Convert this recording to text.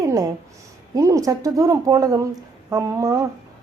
என்ன? இன்னும் சற்று தூரம் போனதும் அம்மா.